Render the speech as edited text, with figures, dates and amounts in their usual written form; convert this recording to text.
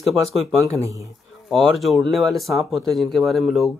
इसके पास कोई पंख नहीं है। और जो उड़ने वाले सांप होते हैं जिनके बारे में लोग।